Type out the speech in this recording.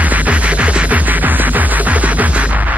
(no speech)